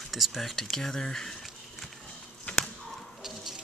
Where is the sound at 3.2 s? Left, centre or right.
Centre.